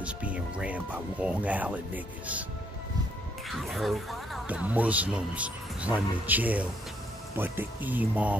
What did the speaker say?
Is being ran by Long Island niggas. You heard? The Muslims run the jail, but the imam.